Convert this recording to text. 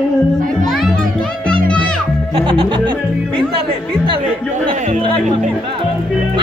Pítale, pítale.